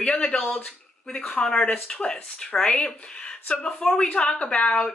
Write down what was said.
Young adult with a con artist twist, right? So before we talk about